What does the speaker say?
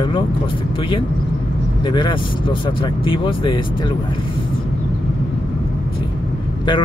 Pueblo constituyen de veras los atractivos de este lugar. Sí. Pero